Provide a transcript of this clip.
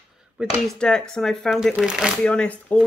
with these decks, and I found it with, I'll be honest, all